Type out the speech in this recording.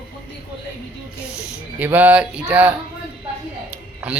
এবার এটা আমি।